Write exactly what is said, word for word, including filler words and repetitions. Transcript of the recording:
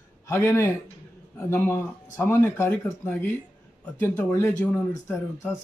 ಹಾಗೇನೆ ನಮ್ಮ ಸಾಮಾನ್ಯ ಕಾರ್ಯಕರ್ತನಾಗಿ ಅತ್ಯಂತ ಒಳ್ಳೆಯ ಜೀವನ ನಡೆಸ್ತಾ ಇರುವಂಥ.